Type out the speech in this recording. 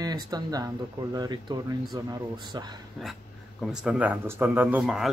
Sta andando col ritorno in zona rossa? Come sta andando? Sta andando male.